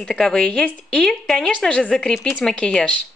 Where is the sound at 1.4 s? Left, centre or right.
Left.